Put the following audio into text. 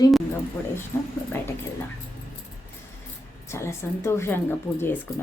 పొడేసిన బయటకు వెళ్దాం. చాలా సంతోషంగా పూజ చేసుకున్నాం.